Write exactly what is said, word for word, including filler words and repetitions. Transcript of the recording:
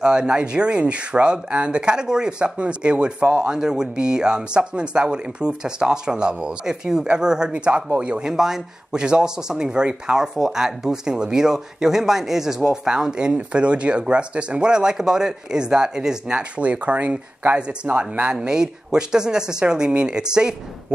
A Nigerian shrub, and the category of supplements it would fall under would be um, supplements that would improve testosterone levels. If you've ever heard me talk about yohimbine, which is also something very powerful at boosting libido, yohimbine is as well found in Fadogia agrestis, and what I like about it is that it is naturally occurring. Guys, it's not man-made, which doesn't necessarily mean it's safe.